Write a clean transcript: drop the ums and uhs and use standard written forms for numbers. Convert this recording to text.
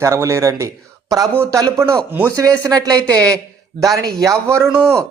తెరవలేరండి. ప్రభు తలుపును మూసివేసినట్లయితే దానిని ఎవ్వరునూ